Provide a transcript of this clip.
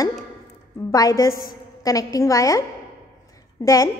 By this connecting wire. Then